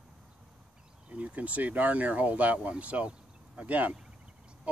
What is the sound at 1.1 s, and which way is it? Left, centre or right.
Speech, right.